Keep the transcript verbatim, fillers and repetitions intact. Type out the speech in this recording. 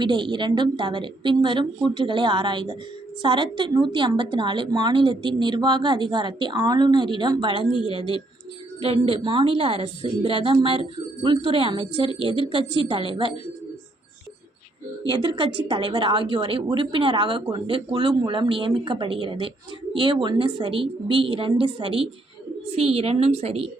விடை இரண்டும் தவறு. பின்வரும் கூற்றுகளை ஆராய்க. சரத்து நூற்றி ஐம்பத்து நாலு மாநிலத்தின் நிர்வாக அதிகாரத்தை ஆளுநரிடம் வழங்குகிறது. ரெண்டு. மாநில அரசு பிரதமர், உள்துறை அமைச்சர், எதிர்க்கட்சித் தலைவர் எதிர்க்கட்சித் தலைவர் ஆகியோரை உறுப்பினராகக் கொண்ட குழு மூலம் நியமிக்கப்படுகிறது. ஏ ஒன்று சரி, பி இரண்டு சரி, சி இரண்டும் சரி.